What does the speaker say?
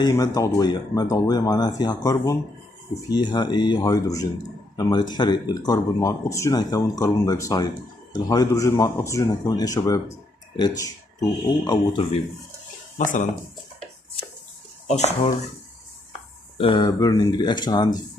اي مادة عضوية، مادة عضوية معناها فيها كربون وفيها إيه؟ هيدروجين. لما تتحرق الكربون مع الأكسجين هيكون carbon dioxide، الهيدروجين مع الأكسجين هيكون إيه يا شباب؟ H2O أو water vapor. مثلا أشهر burning reaction عندي.